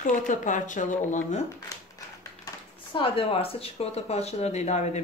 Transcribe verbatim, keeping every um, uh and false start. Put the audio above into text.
Çikolata parçalı olanı. Sade varsa çikolata parçaları da ilave edebilirsiniz.